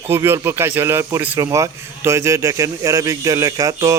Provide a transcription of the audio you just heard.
খুবই অল্প কাজ হলে হয়, পরিশ্রম হয়। তো এই যে দেখেন অ্যারাবিক দিয়ে লেখা, তো।